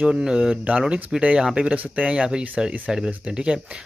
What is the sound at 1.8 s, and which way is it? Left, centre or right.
Speech, right.